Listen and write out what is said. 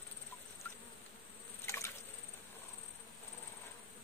(no speech)